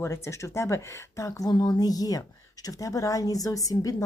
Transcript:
Що в тебе так воно не є, що в тебе реальність зовсім бідна.